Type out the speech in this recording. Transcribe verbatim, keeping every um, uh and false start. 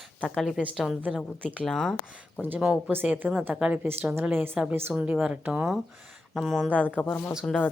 தக்காளி பேஸ்ட்டை வந்து இதில் ஊற்றிக்கலாம். கொஞ்சமாக உப்பு சேர்த்து இந்த தக்காளி பேஸ்ட்டை வந்து லேசாக அப்படியே சுண்டி வரட்டும். நம்ம வந்து அதுக்கப்புறமா சுண்ட.